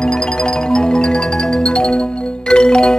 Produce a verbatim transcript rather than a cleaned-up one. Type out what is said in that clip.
(no speech)